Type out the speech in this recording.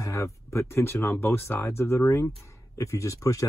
Have put tension on both sides of the ring. If you just push